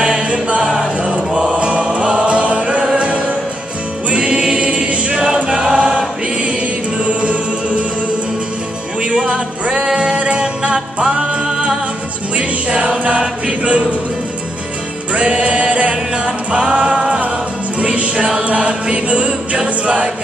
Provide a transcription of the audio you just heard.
By the water, we shall not be moved. We want bread and not bombs, we shall not be moved. Bread and not bombs, we shall not be moved, just like